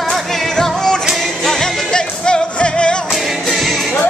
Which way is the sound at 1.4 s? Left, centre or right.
Centre.